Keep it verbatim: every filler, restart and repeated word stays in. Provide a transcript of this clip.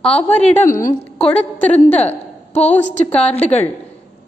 அவரிடம் கொடுத்திருந்த போஸ்ட் கார்டுகள்.